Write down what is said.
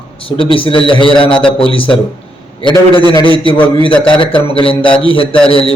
ಸುಡುಬಿಸಿಲಲ್ಲಿ ಹೈರಾಣಾದ ಪೊಲೀಸರು. ಎಡಬಿಡದೆ ನಡೆಯುತ್ತಿರುವ ವಿವಿಧ ಕಾರ್ಯಕ್ರಮಗಳಿಂದಾಗಿ ಹೆದ್ದಾರಿಯಲ್ಲಿ.